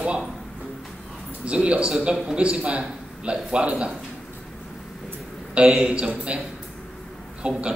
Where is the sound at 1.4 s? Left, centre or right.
Right.